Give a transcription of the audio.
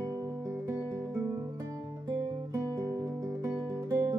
(no speech)